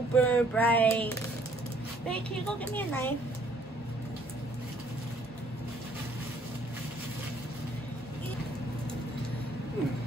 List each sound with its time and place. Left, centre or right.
0.1 s a child's voice: centre